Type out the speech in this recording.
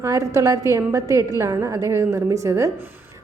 1988 അദ്ദേഹം ഇത് നിർമ്മിച്ചത്.